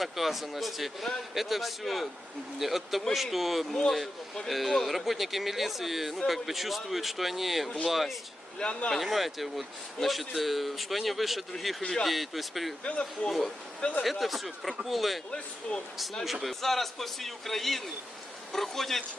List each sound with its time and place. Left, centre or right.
0.0 s a man's voice: centre
3.7 s a man's voice: centre
8.5 s speech: left
9.0 s a man's voice: centre
13.2 s a man's voice: left
14.0 s a man's voice: centre
16.2 s a man's voice: centre